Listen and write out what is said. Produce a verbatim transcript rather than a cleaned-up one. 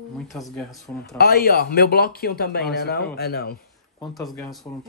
Muitas guerras foram travadas. Aí, ó, meu bloquinho também, né? Ah, esse aqui é Não? É não. Quantas guerras foram